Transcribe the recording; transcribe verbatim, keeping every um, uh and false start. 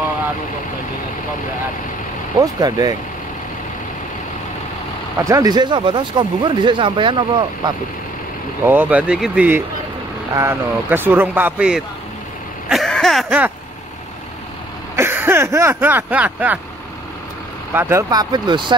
Anu kok gandeng teko mbrakan. Oh, gandeng. Padahal dhisik sapa to? Saka Bungur dhisik sampean apa Papit? Oh, berarti iki di anu kesurung Papit. Padahal Papit lho.